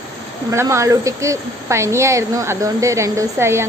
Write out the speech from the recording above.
നമ്മളെ മാളൂട്ടിക്ക് പനിയായിരുന്നു, അതുകൊണ്ട് 2 ദിവസമായി.